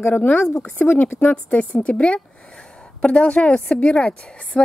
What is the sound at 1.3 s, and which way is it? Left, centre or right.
A woman's voice, left.